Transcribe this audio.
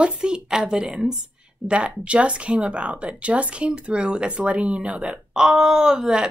What's the evidence that just came about, that just came through, that's letting you know that all of that